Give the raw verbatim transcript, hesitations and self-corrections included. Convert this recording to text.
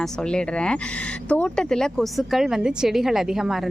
நான் சொல்லிடுறேன். தோட்டத்தில் கொசுக்கள் வந்து செடிகள் அதிகமாக.